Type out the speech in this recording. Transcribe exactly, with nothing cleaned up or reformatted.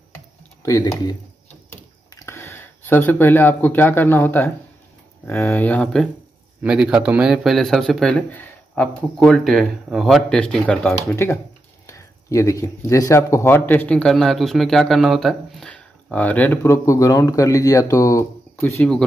तो ये देख लीजिए, सबसे पहले आपको क्या करना होता है, यहाँ पे मैं दिखाता हूँ। मैंने पहले सबसे पहले आपको कोल्ड टे, हॉट टेस्टिंग करता हूँ इसमें, ठीक है। ये देखिए, जैसे आपको हॉट टेस्टिंग करना है तो उसमें क्या करना होता है, रेड प्रोब को ग्राउंड कर लीजिए या तो किसी भी।